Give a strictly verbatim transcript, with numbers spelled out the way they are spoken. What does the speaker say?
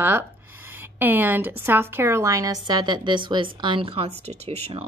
Up, and South Carolina said that this was unconstitutional.